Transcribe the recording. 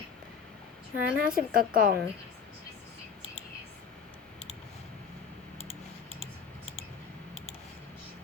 ประมาณ50กว่ากล่อง